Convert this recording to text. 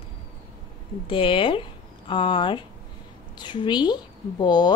There are 3 balls.